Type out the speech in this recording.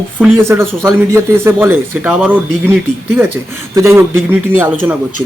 ফুলিয়ে সেটা সোশ্যাল মিডিয়াতে এসে বলে, সেটা আবারও ডিগনিটি, ঠিক আছে? তো যাই হোক, ডিগনিটি নিয়ে আলোচনা করছি।